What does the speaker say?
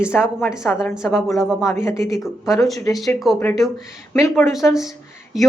હિસાબ માટે સાધારણ સભા બોલાવવામાં આવી હતી. The Bharuch District Cooperative Milk Producers.